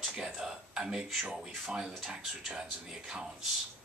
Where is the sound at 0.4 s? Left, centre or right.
Centre.